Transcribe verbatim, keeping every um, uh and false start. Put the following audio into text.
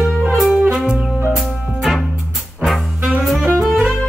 (no speech)